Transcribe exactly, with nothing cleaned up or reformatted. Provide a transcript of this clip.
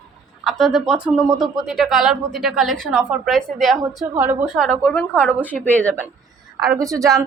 আপনাদের পছন্দ মতো প্রতিটা কালার, প্রতিটা কালেকশন অফার প্রাইসে দেওয়া হচ্ছে। ঘরে বসে অর্ডার করবেন, ঘরে বসেই পেয়ে যাবেন। আর কিছু জানতে।